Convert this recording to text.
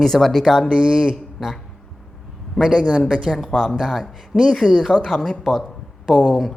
มีสวัสดิการดีนะ ไม่ได้เงินไปแจ้งความได้ นี่คือเขาทำให้ปลอดโปร่ง